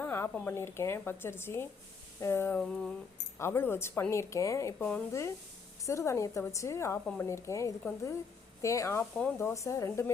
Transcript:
ஆப்பம் பண்ணியிருக்கேன். பச்சரிசி அவல் வச்சு பண்ணியிருக்கேன். இப்போ வந்து சிறுதானியத்தை வச்சு ஆப்பம் பண்ணியிருக்கேன். இதுக்கு வந்து ஆப்பம் தோசை ரெண்டுமே.